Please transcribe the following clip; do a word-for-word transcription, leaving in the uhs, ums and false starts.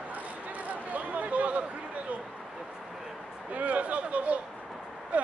좀만 더 와서 그늘에 좀. 스톱, 스톱, 스톱.